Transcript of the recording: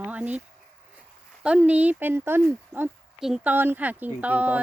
อ๋ออันนี้ ต้นนี้เป็นต้นกิ่งตอนค่ะ กิ่งตอน